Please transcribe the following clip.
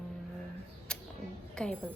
काय बोलतात.